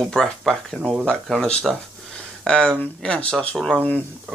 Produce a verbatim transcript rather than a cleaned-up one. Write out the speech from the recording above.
Breath back and all that kind of stuff. Um, yeah, so that's all I'm.